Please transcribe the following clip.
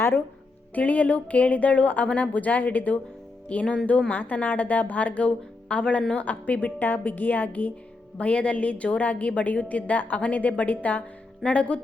ಯಾರು? ತಿಳಿಯಲು ಕೇಳಿದಳು ಅವನ ಭುಜ ಹಿಡಿದು. ಏನೊಂದೂ ಮಾತನಾಡದ ಭಾರ್ಗವ್ ಅವಳನ್ನು ಅಪ್ಪಿಬಿಟ್ಟ ಬಿಗಿಯಾಗಿ. ಭಯದಲ್ಲಿ ಜೋರಾಗಿ ಬಡಿಯುತ್ತಿದ್ದ ಅವನೆದೆ ಬಡಿತ. ನಡುಗುತ್ತ.